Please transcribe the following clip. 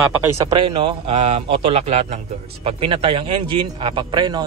Apak kayo sa preno, auto lock lahat ng doors. Pag pinatay ang engine, apak preno,